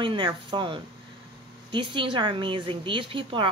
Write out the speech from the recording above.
Their phone. These things are amazing. These people are